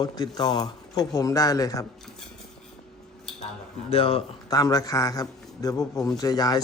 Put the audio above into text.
ติดต่อพวกผมได้เลยครับ ตามราคา เดี๋ยวตามราคาครับ เดี๋ยวพวกผมจะย้าย